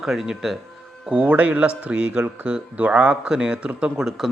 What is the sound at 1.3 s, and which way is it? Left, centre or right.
Speech, right.